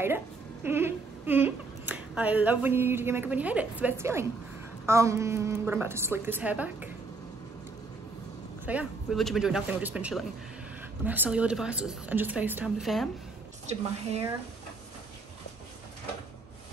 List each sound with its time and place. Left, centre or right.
0.7 s a woman's voice: centre
8.6 s a woman's voice: centre
13.7 s speech: centre